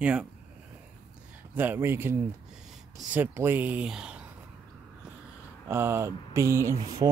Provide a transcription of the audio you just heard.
Yeah, that we can simply be informed.